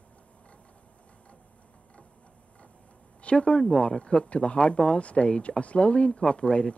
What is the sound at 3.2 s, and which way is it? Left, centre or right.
Speech, left.